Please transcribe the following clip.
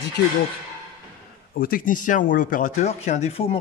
Indiquer donc au technicien ou à l'opérateur qu'il y a un défaut.